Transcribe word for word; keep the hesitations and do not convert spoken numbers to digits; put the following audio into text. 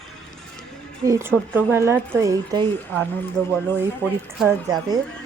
এই ছোট্টবেলার তো এইটাই আনন্দ বলো, এই পরীক্ষা যাবে।